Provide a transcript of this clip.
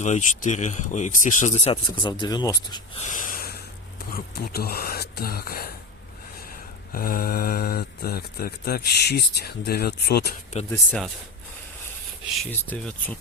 2,4, ой, XC60, я сказав 90 ж. Перепутав. Так. Так, 6950. 6900.